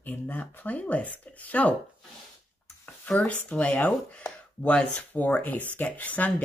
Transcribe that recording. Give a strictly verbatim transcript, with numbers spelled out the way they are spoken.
in that playlist. So, first layout was for a Sketch Sunday.